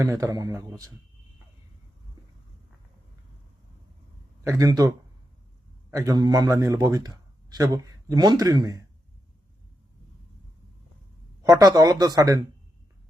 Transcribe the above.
মেয়ে তারা মামলা করেছেন। একদিন তো একজন মামলা নিয়ে এলো ববিতা, সে মন্ত্রীর মেয়ে, হঠাৎ all of the sudden.